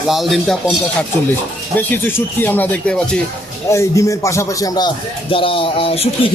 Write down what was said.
লাল ডিমটা 50 48। বেশ কিছু শুটকি আমরা দেখতে পাচ্ছি। এই ডিমের পাশাপাশি আমরা যারা শুটকি।